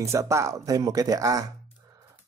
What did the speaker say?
Mình sẽ tạo thêm một cái thẻ A.